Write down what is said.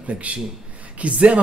מתנגשים. כי זה.